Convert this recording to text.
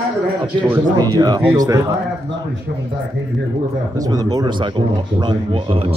Up towards the homestead home. That's where the motorcycle run.